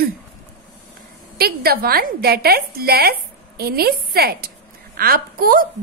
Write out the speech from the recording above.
Tick the one that is less in his set. आपको